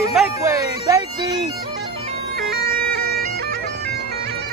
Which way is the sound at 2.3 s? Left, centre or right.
Right.